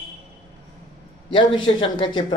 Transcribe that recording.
या विशेषांकाचे.